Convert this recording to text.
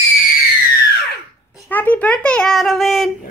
Happy birthday, Adalynn.